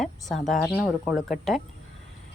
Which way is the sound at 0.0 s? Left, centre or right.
Centre.